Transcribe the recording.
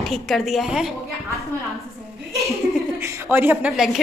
ठीक कर दिया है। हो गया, आज तो मैं आराम से सोऊंगी। और ये अपना ब्लैंकेट।